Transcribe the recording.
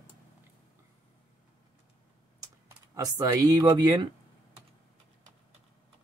Hasta ahí va bien.